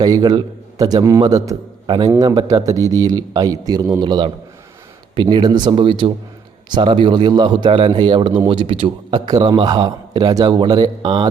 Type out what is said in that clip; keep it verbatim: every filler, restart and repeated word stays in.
കൈകൾ തജമ്മദത്ത്, അനങ്ങാൻ പറ്റാത്ത രീതിയിൽ ആയി തീർന്നു എന്നുള്ളതാണ്. പിന്നീട് എന്ത് സംഭവിച്ചു? സാറാബി റളിയല്ലാഹു തആല അൻഹയെ അവിടുന്ന് മോചിപ്പിച്ചു. അക്രമഹ, രാജാവ് വളരെ.